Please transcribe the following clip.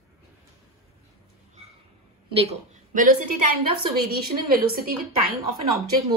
देखो velocity time graph, so variation in velocity with time of an object.